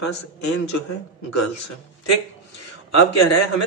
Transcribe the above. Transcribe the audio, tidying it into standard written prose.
पास N जो है girls है, ठीक। अब क्या रहा है, हमें।